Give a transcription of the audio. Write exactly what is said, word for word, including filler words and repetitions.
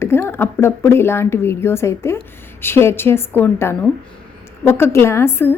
అప్పుడప్పుడు ఇలాంటి వీడియోస్ అయితే షేర్ చేసుకుంటాను. ఒక గ్లాసు.